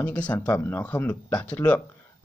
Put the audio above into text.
Những cái sản phẩm nó không được đạt chất lượng.